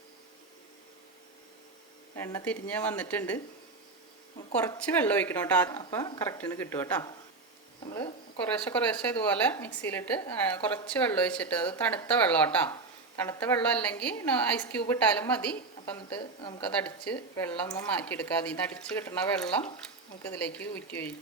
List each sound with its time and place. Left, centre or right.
2.1 s speech: centre
4.5 s speech: centre
8.5 s speech: centre
16.4 s a woman's voice: centre
16.8 s speech: centre